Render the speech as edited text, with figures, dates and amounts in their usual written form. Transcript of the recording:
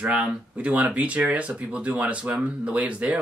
Drown. We do want a beach area, so people do want to swim in the waves there.